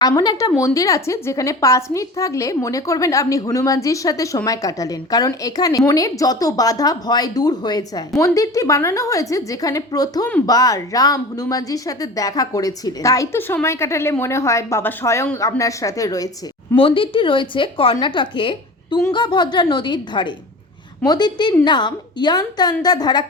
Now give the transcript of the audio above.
এমন একটা মন্দির আছে যেখানে 5 মিনিট থাকলে মনে করবেন আপনি হনুমানজির সাথে সময় কাটালেন, কারণ এখানে মনের যত বাধা ভয় দূর হয়ে যায়। মন্দিরটি বানানো হয়েছে যেখানে প্রথমবার রাম হনুমানজির সাথে দেখা করেছিলেন, তাই তো সময় কাটালে মনে হয় বাবা স্বয়ং আপনার সাথে রয়েছে। মন্দিরটি রয়েছে কর্ণাটকে তুঙ্গভদ্রা নদীর ধারে। মন্দিরটির নাম ইয়ানতান্দা ধারা।